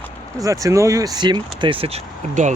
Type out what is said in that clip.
За ціною 7 тисяч доларів.